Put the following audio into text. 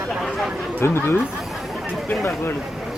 എന്നിട്ട്? ഉണ്ടാക്കുകയാണ്.